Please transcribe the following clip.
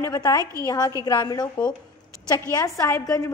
ने बताया कि यहां के ग्रामीणों को चकिया, साहिबगंज,